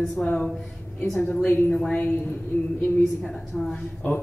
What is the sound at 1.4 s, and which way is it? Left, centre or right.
A woman's voice, left.